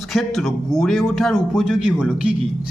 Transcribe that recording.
ক্ষেত্র গড়ে ওঠার উপযোগী হলো কি কি?